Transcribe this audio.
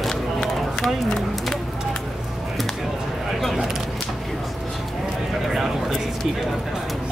Now he plays his Kiko.